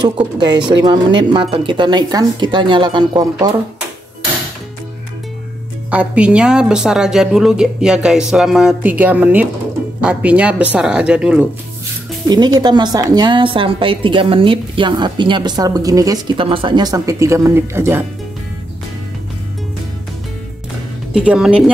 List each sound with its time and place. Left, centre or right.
0.0 s speech: centre
5.9 s speech: centre
12.3 s a woman's voice: centre
21.1 s speech: centre